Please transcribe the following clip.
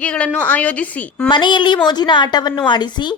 ಗಳನ್ನು ಆಯೋಜಿಸಿ. ಮನೆಯಲ್ಲಿ ಮೋಜಿನ ಆಟವನ್ನು ಆಡಿಸಿ.